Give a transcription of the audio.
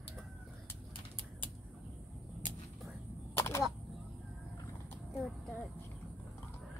Enggak. Tutut.